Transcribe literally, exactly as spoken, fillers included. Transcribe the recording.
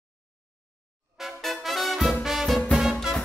(no speech)